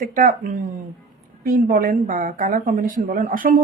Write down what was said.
প্রত্যেকটা প্রিন্ট বলেন বা কালার কম্বিনেশন বলেন, অসম্ভব।